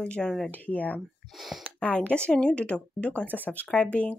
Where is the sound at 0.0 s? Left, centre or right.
Left.